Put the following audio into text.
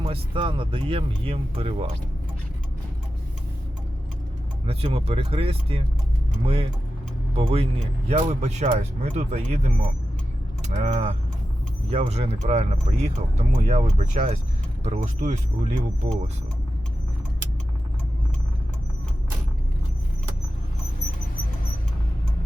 Та надаємо їм перевагу. На цьому перехресті ми повинні. Я вибачаюсь, ми тут їдемо. Я вже неправильно поїхав, тому я вибачаюсь, перелаштуюсь у ліву полосу.